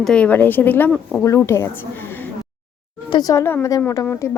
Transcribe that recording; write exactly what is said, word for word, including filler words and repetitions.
তো এবারে এসে দেখলাম ওগুলো উঠে গেছে। তো চলো, আমাদের মোটামুটি।